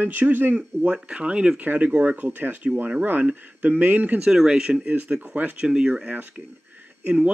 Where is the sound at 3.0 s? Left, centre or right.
Right.